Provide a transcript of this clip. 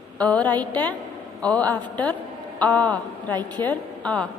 A right ਹੈ, A after A, write here A.